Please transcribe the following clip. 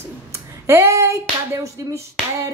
Eita, Deus de mistério.